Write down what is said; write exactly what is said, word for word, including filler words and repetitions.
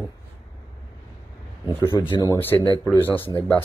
M toujou di nou mwen se nèg Plaisance, nèg.